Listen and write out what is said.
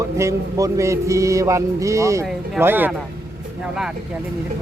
เพลงบนเวทีวันที่ 101 แมวล่าที่แกเล่นนี่